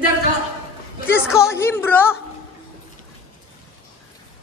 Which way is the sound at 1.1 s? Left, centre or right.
Centre.